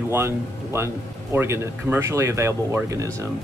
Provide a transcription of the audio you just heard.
One commercially available organism.